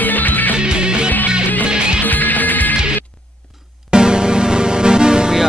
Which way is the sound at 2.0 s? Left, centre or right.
Left.